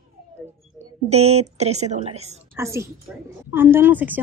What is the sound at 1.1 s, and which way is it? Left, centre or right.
A woman's voice, right.